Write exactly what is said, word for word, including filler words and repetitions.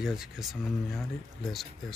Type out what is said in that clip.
के समझ में आ रही ले सकते हो।